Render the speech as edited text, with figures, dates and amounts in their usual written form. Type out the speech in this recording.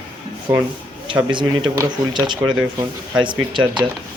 Phone 26 মিনিটে পুরো full charge করে দেবে phone, high speed charger.